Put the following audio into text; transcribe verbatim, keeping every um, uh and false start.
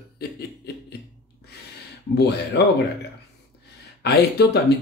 Bueno, vamos por acá. A esto también.